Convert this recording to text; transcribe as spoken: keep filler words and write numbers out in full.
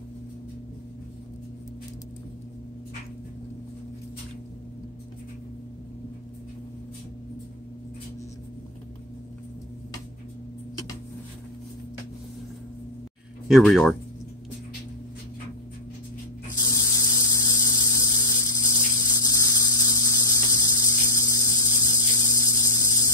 Here we are.